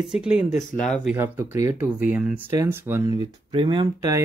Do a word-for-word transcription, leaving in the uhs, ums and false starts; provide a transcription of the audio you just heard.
Basically in this lab we have to create two V M instance, one with premium tier.